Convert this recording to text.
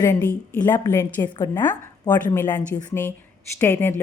చూడండి, ఇలా బ్లెండ్ చేసుకున్న వాటర్ మిలాన్ జ్యూస్ని స్ట్రైనర్లో.